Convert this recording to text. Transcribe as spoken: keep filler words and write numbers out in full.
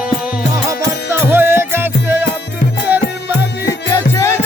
মহাবার্তা হয়ে গেছে আব্দুল করিম ভাবিতেছে।